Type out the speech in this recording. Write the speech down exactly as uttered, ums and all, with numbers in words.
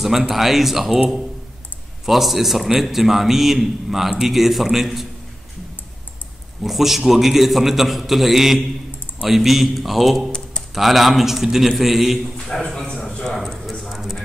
زي ما انت عايز اهو. Fast Ethernet مع مين؟ مع Giga Ethernet. ونخش جوه Giga Ethernet ده نحط لها إيه؟ IP اهو. تعالى يا عم نشوف الدنيا فيها إيه. لا يا باشمهندس، أنا بشتغل على الكراسي عندي.